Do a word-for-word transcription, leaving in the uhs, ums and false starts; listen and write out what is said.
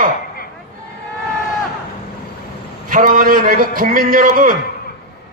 사랑하는 애국 국민 여러분!